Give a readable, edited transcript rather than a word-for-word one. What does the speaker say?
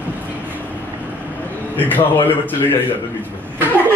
एक गांव वाले बच्चे लेके आई जाते हैं बीच में।